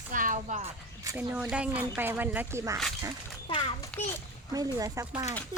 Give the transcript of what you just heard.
20 บาท เปียโนได้เงินไปวันละกี่บาทนะ 30 ไม่เหลือสักบาท